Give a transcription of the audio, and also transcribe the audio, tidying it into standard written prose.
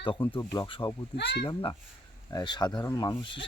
তখন তো ব্লক সভাপতি ছিলাম না, সাধারণ মানুষ।